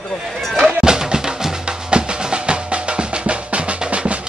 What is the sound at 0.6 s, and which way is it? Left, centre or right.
Drum, centre.